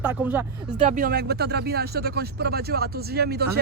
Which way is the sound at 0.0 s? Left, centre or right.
Centre.